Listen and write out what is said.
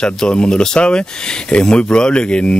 Ya todo el mundo lo sabe, es muy probable que